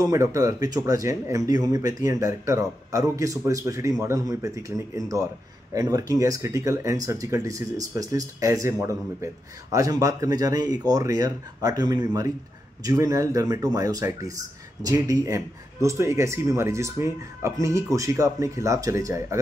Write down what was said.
मैं doctor Arpit Chopra Jain, MD homeopathy and director of Arogya super speciality modern homeopathy clinic Indore and working as critical and surgical disease specialist as a modern homeopath. आज हम बात करने जा रहे हैं एक और रेयर ऑटोइम्यून बीमारी, juvenile dermatomyositis JDM। दोस्तों, एक ऐसी बीमारी जिसमें अपनी ही कोशिका अपने खिलाफ चले जाए। अगर